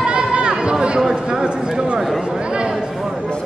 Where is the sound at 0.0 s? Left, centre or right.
Right.